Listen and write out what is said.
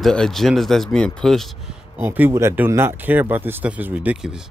The agendas that's being pushed on people that do not care about this stuff is ridiculous.